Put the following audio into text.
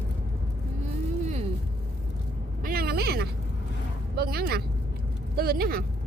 มานั่งนะแม่น่ะ เบิ่งยังน่ะ ตื่นเนี่ยค่ะ